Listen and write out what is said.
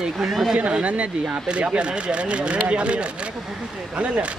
एक मिनट रुकिए ना अनन्या जी, यहाँ पे देखिए ना। अनन्या।